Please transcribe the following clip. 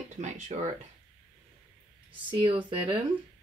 To make sure it seals that in.